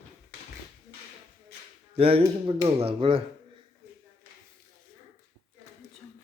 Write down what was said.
Yəqin ki, burada olar. Bura.